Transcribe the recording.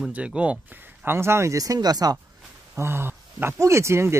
문제고, 항상 이제 생과사 나쁘게 진행될.